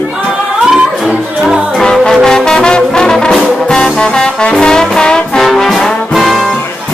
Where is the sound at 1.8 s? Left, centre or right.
Centre.